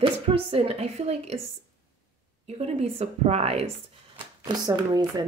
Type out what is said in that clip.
This person, I feel like you're going to be surprised for some reason.